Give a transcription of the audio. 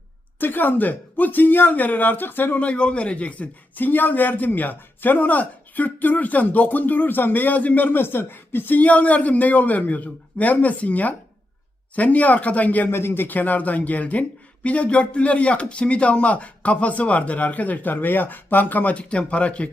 Tıkandı. Bu sinyal verir artık, sen ona yol vereceksin. Sinyal verdim ya. Sen ona sürttürürsen, dokundurursan veya izin vermezsen, bir sinyal verdim ne yol vermiyorsun? Verme sinyal. Sen niye arkadan gelmedin de kenardan geldin? Bir de dörtlüleri yakıp simit alma kafası vardır arkadaşlar veya bankamatikten para çek.